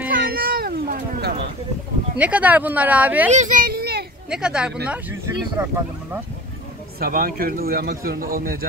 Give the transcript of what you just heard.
Tane alın bana. Tamam. Ne kadar bunlar abi? 150. Ne kadar bunlar? 120 lira efendim bunlar. Sabahın köründe uyanmak zorunda olmayacağım.